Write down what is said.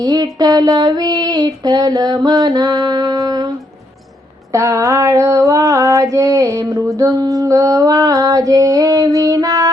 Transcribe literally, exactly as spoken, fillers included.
विठ्ठल विठ्ठल म्हणा. टाळ वाजे, मृदुंग वाजे, वीणा.